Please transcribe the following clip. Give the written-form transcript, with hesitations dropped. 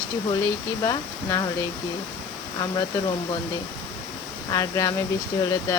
বৃষ্টি হলেই কি বা না হলেই কি, আমরা তো রুমবন্দি। আর গ্রামে বৃষ্টি হলে তো।